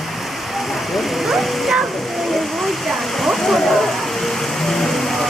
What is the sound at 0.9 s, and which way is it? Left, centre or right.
Speech, centre.